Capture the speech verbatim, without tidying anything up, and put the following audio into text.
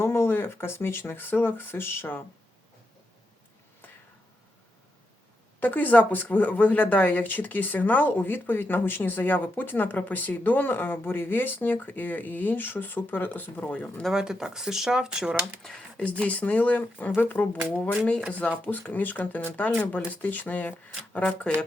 В космічних силах С Ш А. Такий запуск ви- виглядає як чіткий сигнал у відповідь на гучні заяви Путіна про Посейдон, е, Буревестник і, і іншу суперзброю. Давайте так. С Ш А вчора здійснили випробовувальний запуск міжконтинентальної балістичної ракети.